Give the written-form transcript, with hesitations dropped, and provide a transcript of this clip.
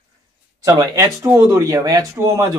ચલો, H2O દોરીએ. હવે H2O માં જો.